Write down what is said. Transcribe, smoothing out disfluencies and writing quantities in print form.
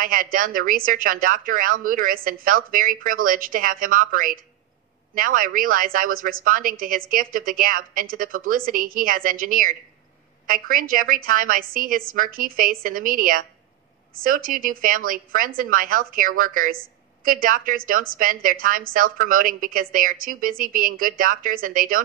I had done the research on Dr. Al-Muderis and felt very privileged to have him operate. Now I realize I was responding to his gift of the gab, and to the publicity he has engineered. I cringe every time I see his smirky face in the media. So too do family, friends and my healthcare workers. Good doctors don't spend their time self-promoting because they are too busy being good doctors and they don't